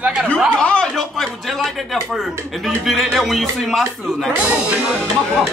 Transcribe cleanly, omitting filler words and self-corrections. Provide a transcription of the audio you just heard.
I got a rock. Your face was just like that there first. And then you did that there when you see my sister. Now, come on, come on, come on.